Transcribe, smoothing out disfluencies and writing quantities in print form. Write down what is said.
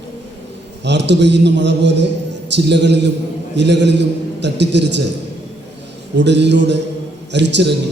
ആർത്തു പെയ്യുന്ന മഴ പോലെ ചില്ലകളിലും ഇലകളിലും തട്ടിത്തെറിച്ച് ഉടലിലൂടെ അരിച്ചിറങ്ങി.